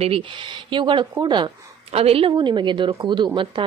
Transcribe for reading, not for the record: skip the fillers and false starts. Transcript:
ಇವುಗಳು ಕೂಡ ಅವೆಲ್ಲವೂ ನಿಮಗೆ ದೊರಕುವುದು. ಮತ್ತಾಯ.